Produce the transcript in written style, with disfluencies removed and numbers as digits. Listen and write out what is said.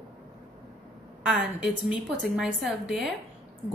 And it's me putting myself there,